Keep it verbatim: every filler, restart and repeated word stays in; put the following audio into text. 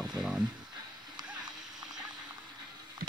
Outfit on.